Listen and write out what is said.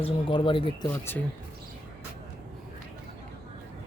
ঘর বাড়ি দেখতে পাচ্ছি।